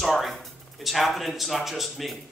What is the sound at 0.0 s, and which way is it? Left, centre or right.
Speech, centre.